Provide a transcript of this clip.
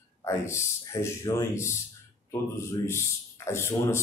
As regiões, todas as zonas.